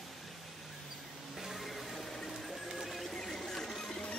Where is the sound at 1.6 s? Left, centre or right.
Centre.